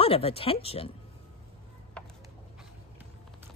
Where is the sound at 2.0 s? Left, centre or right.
Centre.